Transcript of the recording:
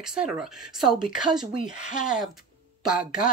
Etc. So because we have, by